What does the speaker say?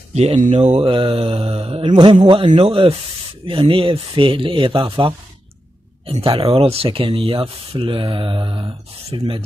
لأنه المهم هو أنه يعني في الإضافة نتاع العروض السكنية في المدينة.